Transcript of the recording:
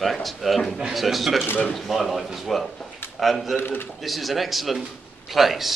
Fact, so it's a special moment in my life as well. And this is an excellent place.